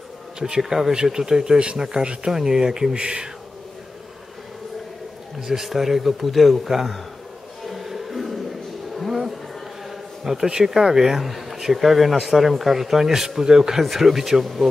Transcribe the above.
To ciekawe, że tutaj to jest na kartonie jakimś ze starego pudełka. No to ciekawie. Ciekawie na starym kartonie z pudełka zrobić.